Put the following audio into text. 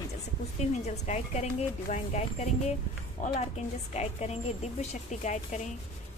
Angel से पूछती हूँ, एंजल्स गाइड करेंगे, डिवाइन गाइड करेंगे, all archangels guide करेंगे, दिव्य शक्ति गाइड करें।